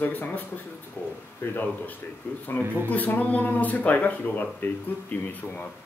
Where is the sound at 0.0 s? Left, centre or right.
Left.